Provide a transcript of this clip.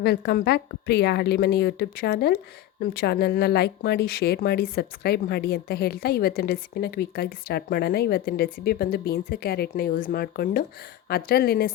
Welcome back Priya Hallimane YouTube channel. ನಮ್ಮ ಚಾನಲ್ನ like ಮಾಡಿ, ಶೇರ್ ಮಾಡಿ, ಸಬ್ಸ್ಕ್ರೈಬ್ ಮಾಡಿ ಅಂತ ಹೇಳ್ತಾ ಇವತ್ತಿನ ರೆಸಿಪಿನ ಕ್ವಿಕ್ಕಾಗಿ ಸ್ಟಾರ್ಟ್ ಮಾಡೋಣ. ಇವತ್ತಿನ ರೆಸಿಪಿ ಬಂದು ಬೀನ್ಸ್ ಕ್ಯಾರೆಟ್ನ ಯೂಸ್ ಮಾಡಿಕೊಂಡು ಅದರಲ್ಲೇ.